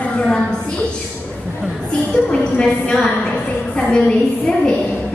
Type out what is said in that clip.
Fazer lá no sítio? Sinto muito, minha senhora, mas tem que saber ler e escrever.